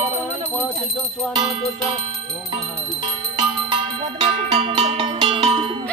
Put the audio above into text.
ଫଳ।